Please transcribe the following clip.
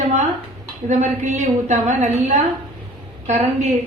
இதை மாதிரி கிள்ளி ஊற்றாம நல்லா கரண்டி.